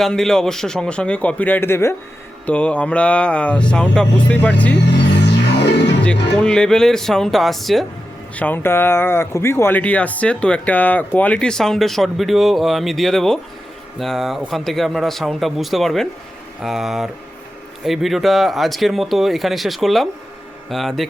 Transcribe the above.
গান দিলে অবশ্য সঙ্গে সঙ্গে কপিরাইট দেবে। তো আমরা সাউন্ডটা বুঝতেই পারছি যে কোন লেভেলের সাউন্ডটা আসছে। সাউন্ডটা খুবই কোয়ালিটি আসছে। তো একটা কোয়ালিটি সাউন্ডের শর্ট ভিডিও আমি দিয়ে দেবো, ওখান থেকে আপনারা সাউন্ডটা বুঝতে পারবেন। আর এই ভিডিওটা আজকের মতো এখানে শেষ করলাম। দেখ।